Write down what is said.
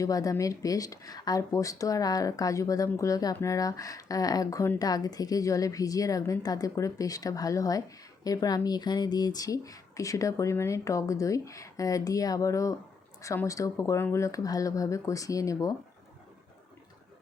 বাদামের পেস্ট। আর পোস্ত আর কাজু বাদামগুলোকে আপনারা 1 ঘন্টা আগে থেকে জলে ভিজিয়ে রাখবেন, তাতে করে পেস্টটা ভালো হয়। এরপর আমি এখানে দিয়েছি কিছুটা পরিমাণে টক দই, দিয়ে আবারও সমস্ত উপকরণগুলোকে ভালোভাবে কষিয়ে নেব।